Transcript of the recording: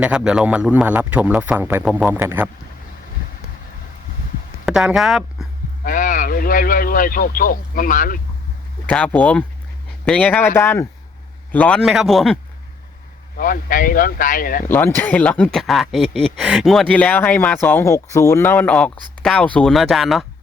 นะครับ เดี๋ยวเรามาลุ้นมารับชมรับฟังไปพร้อม ๆ กันครับ อาจารย์ครับ เออรวยรวยรวยรวยโชคโชคมัน ครับผม เป็นไงครับอาจารย์ ร้อนไหมครับผม ร้อนใจร้อนกายนี่แหละ ร้อนใจร้อนกาย งวดที่แล้วให้มา260เนาะมันออก90เนาะอาจารย์เนาะ